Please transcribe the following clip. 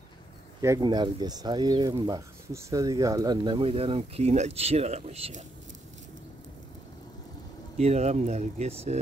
یک نرگس های مخصوص دیگه، حالا نمی‌دانم که اینا چی رقم می‌شه. این رقم نرگس.